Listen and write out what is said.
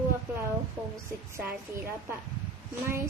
วกเราคงศึกษาศิลปะไม่